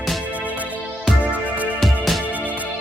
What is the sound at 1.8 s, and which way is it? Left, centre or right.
Music, centre.